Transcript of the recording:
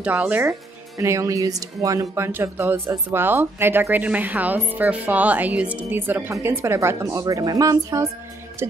$1, and I only used one bunch of those as well. I decorated my house for fall. I used these little pumpkins, but I brought them over to my mom's house to